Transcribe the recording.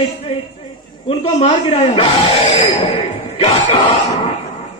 उनको मार गिराया। क्या कहा?